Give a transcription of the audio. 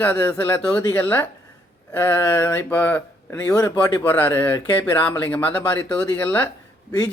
அது சில தொகுதிகளில் இப்போ இவர் போட்டி போடுறாரு KP Ramalingam, அந்த மாதிரி தொகுதிகளில்.